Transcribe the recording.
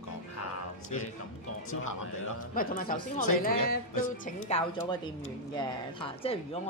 覺，鹹嘅感覺咯，少鹹鹹地咯。唔係，同埋頭先我哋咧都請教咗個店員嘅嚇，即係如果我。